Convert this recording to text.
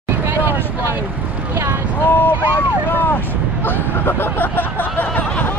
Gosh, yeah. Oh my gosh!